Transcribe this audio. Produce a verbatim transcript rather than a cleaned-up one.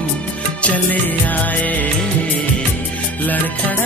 चले आए लड़खड़ा।